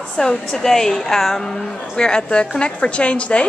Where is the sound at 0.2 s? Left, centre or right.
Centre.